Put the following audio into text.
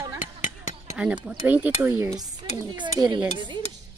Ano po, 22 years in experience.